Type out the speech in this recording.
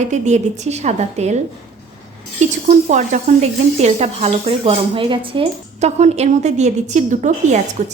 এতে দিয়ে দিচ্ছি সাদা তেল। কিছুক্ষণ পর যখন দেখবেন তেলটা ভালো করে গরম হয়ে গেছে, তখন এর মধ্যে দিয়ে দিচ্ছি দুটো পেঁয়াজ কুচি।